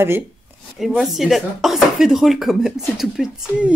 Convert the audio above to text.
Et voici la... Oh, ça fait drôle quand même, c'est tout petit.